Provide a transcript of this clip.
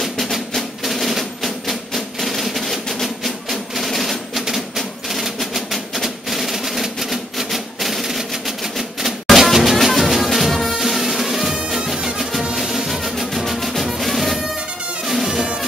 (no speech)